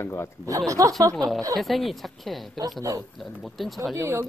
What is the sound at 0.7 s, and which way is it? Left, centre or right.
Speech, right.